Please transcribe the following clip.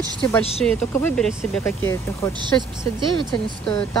Эти большие, только выбери себе, какие ты хочешь. 6,59 они стоят.